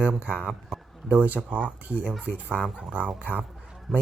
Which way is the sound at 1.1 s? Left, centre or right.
Right.